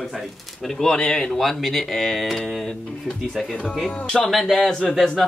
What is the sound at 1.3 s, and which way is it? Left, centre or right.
Speech, centre.